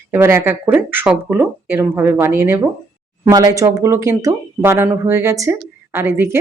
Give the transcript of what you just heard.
এবার এক এক করে সবগুলো এরমভাবে বানিয়ে নেব। মালাই চপগুলো কিন্তু বানানো হয়ে গেছে। আর এদিকে